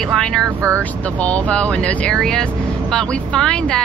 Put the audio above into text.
Freightliner versus the Volvo in those areas. But we find that